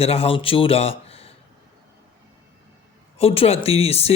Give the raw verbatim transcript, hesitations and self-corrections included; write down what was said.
တံတားဟောင်းကျိုးတာဥတ္တရသီရိဆေး။